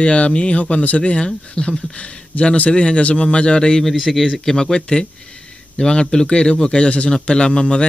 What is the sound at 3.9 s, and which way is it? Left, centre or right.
Speech, centre.